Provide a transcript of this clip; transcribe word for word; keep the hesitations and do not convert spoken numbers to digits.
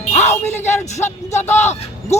আওয়ামী লীগের যত।